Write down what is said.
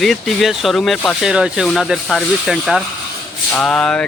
Rich TVS শোরুমের পাশেই রয়েছে ওনাদের সার্ভিস সেন্টার। আর।